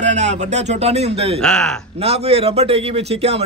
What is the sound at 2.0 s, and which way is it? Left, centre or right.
Speech, right.